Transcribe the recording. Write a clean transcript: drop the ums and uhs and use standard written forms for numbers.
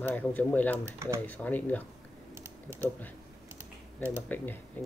0.15 này, cái này xóa đi được. Tiếp tục này, đây mặc định này.